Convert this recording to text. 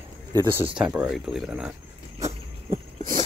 This is temporary, believe it or not.